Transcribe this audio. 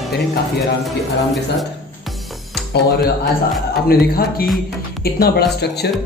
हैं काफ़ी आराम के साथ। और ऐसा आपने देखा कि इतना बड़ा स्ट्रक्चर।